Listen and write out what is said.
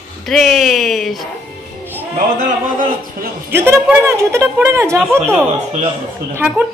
Dress. জুতোটা পরে না, জুতোটা পরে না, যাবো তো। ঠাকুর।